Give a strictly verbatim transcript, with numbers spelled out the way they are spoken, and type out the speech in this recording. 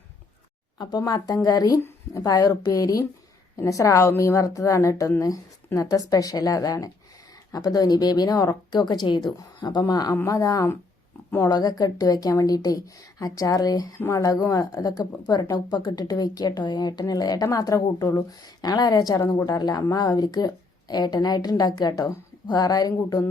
അപ്പോൾ മത്തൻ കറി, പയറുപ്പേരി, പിന്നെ സ്രാവ് മീൻ വറുത്തതാണ് കേട്ടോ ഇന്ന് ഇന്നത്തെ സ്പെഷ്യൽ അതാണ്. അപ്പോൾ ധോനി ബേബീനെ ഉറക്കുകയൊക്കെ ചെയ്തു. അപ്പം അമ്മ അതാ മുളകൊക്കെ ഇട്ട് വെക്കാൻ വേണ്ടിയിട്ടേ അച്ചാറ് മുളകും അതൊക്കെ പുരട്ട ഉപ്പൊക്കെ ഇട്ടിട്ട് വെക്കുക കേട്ടോ. ഏട്ടനുള്ള ഏട്ടൻ മാത്രമേ കൂട്ടുള്ളൂ, ഞങ്ങളാരും അച്ചാറൊന്നും കൂട്ടാറില്ല. അമ്മ അവർക്ക് ഏട്ടനായിട്ട് ഉണ്ടാക്കുക കേട്ടോ, വേറെ ആരും കൂട്ടൊന്നും.